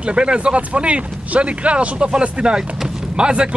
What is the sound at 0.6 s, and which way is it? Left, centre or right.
Speech, right.